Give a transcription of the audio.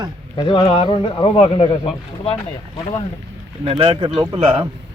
నెలాఖరు లోపల.